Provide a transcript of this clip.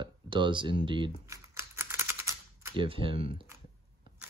Does indeed give him.